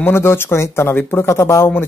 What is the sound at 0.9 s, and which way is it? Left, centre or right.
Speech, left.